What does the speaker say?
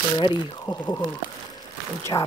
Ready. Oh, chop.